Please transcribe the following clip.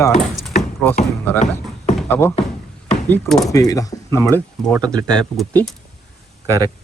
ഇതാണ് cross beam എന്ന് പറയുന്നത്. അപ്പോൾ ഈ ക്രോസ് ബീം ഇതാ നമ്മൾ ബോട്ടത്തിൽ ടാപ്പ് കുത്തി കറക്റ്റ്.